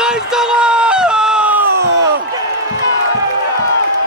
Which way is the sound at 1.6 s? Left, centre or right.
Right.